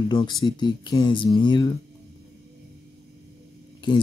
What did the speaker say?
Donk se te 15 000.